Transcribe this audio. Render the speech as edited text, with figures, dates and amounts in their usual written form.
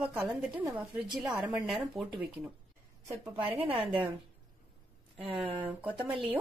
கலந்துட்டு நம்ம ஃப்ரிட்ஜில் அரை மணி நேரம் போட்டு வைக்கணும். ஸோ இப்போ பாருங்க, நான் அந்த கொத்தமல்லியும்.